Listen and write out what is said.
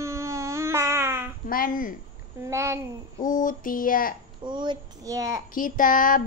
Ma. Man. Man. Utiya. Utiya.